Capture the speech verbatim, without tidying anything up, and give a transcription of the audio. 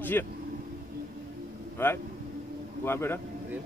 J. Right? Go on, brother. Yeah.